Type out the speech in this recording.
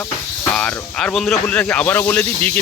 আর বন্ধুরা বলে রাখি, আবারও বলে দিই, বিকে।